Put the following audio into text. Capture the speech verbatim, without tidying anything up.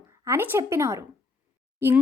అని చెప్పినారు.